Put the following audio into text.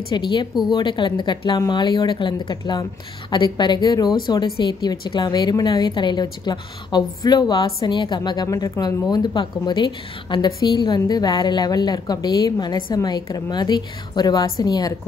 செடியை பூவோடு கலந்து கட்டலாம், மாலையோடு கலந்து கட்டலாம், அதுக்கு பிறகு ரோஸோடு சேர்த்தி வச்சுக்கலாம், வெறுமனாவே தலையில் வச்சுக்கலாம். அவ்வளோ வாசனையாக கம கமன்னு இருக்கும். அது மோந்து பார்க்கும்போதே அந்த ஃபீல் வந்து வேறு லெவலில் இருக்கும். அப்படியே மனசை மயக்கிற மாதிரி ஒரு வாசனையாக இருக்கும்.